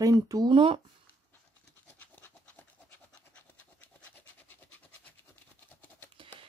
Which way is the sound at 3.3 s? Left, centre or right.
Left.